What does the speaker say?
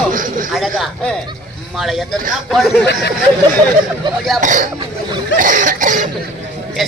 அழகா மழை எத்தனை.